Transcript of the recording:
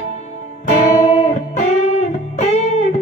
(no speech)